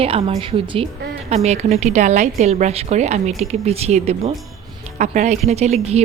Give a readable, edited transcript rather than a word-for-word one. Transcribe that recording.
আমার সুজি। আমি এখন একটি ডালাই তেল ব্রাশ করে আমি এটিকে বিছিয়ে দেব। আপনারা এখানে চাইলে ঘি